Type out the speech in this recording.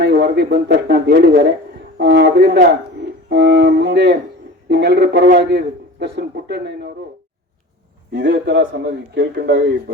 ಈ ವರದಿ ಬಂದ ತಕ್ಷಣ ಅಂತ ಹೇಳಿದ್ದಾರೆ. ಅದರಿಂದ ಮುಂದೆ ನಿಮ್ಮೆಲ್ಲರ ಪರವಾಗಿ ದರ್ಶನ್ ಪುಟ್ಟಣ್ಣಯ್ಯನವರು. ಇದೇ ತರ ಸಮಸ್ಯೆ ಕೇಳ್ಕೊಂಡಾಗ.